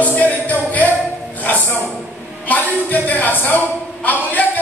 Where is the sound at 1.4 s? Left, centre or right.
Left.